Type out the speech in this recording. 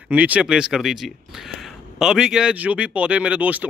नीचे प्लेस कर दीजिए। अभी क्या है, जो भी पौधे मेरे दोस्त